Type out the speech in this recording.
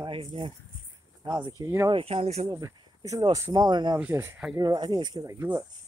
Again, when I was a kid, you know, it kind of looks a little bit, it's a little smaller now because I grew up. I think it's because I grew up.